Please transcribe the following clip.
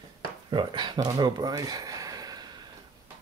Right, now I know by.